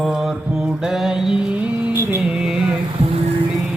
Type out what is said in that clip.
புடையீரே புள்ளி.